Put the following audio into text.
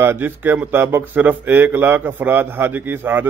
जिसके मुताबिक सिर्फ 1 लाख अफराद हज की सआदत।